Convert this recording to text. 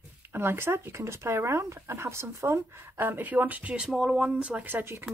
And like I said, you can just play around and have some fun. If you want to do smaller ones, like I said, you can